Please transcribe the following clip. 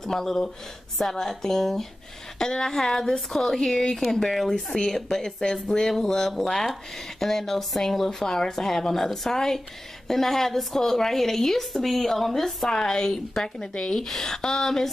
My little satellite thing. And then I have this quote here. You can barely see it, but it says live, love, laugh. And then those same little flowers I have on the other side. Then I have this quote right here that used to be on this side back in the day. It